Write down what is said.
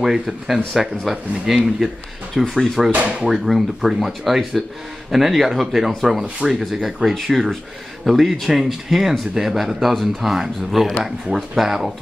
Way to 10 seconds left in the game, and you get two free throws from Corey Groom to pretty much ice it. And then you got to hope they don't throw in a three because they got great shooters. The lead changed hands today about a dozen times. A real back and forth battle.